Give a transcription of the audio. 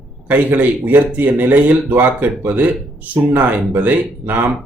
கைகளை உயர்த்திய நிலையில் துஆ கேட்பது சுன்னா என்பதை நாம்